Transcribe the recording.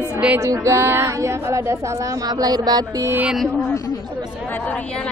Day juga. Ya, kalau ada salah maaf lahir batin.